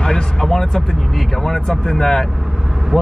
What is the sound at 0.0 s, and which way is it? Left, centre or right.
Speech, centre.